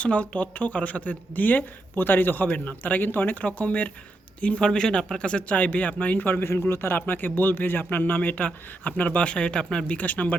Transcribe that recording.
তথ্য কারোর সাথে দিয়ে প্রতারিত হবেন না। তারা কিন্তু অনেক রকমের ইনফরমেশন আপনার কাছে চাইবে, আপনার ইনফরমেশনগুলো তারা আপনাকে বলবে যে আপনার নাম এটা, আপনার বাসা এটা, আপনার বিকাশ নাম্বার।